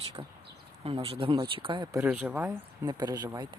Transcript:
Вона вже давно чекає, переживає, не переживайте.